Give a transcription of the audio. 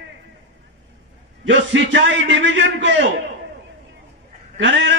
जो सिंचाई डिवीजन को कनेरा।